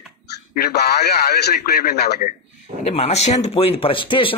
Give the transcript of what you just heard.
వీళ్ళు బాగా ఆవేశం ఎక్కువైపోయింది వాళ్ళకి. అంటే మనశ్శాంతి పోయింది, ఫ్రస్ట్రేషన్.